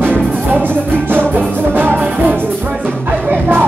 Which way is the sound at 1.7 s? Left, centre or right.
Right.